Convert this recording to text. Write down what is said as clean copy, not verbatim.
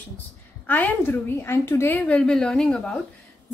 I am Dhruvi and today we'll be learning about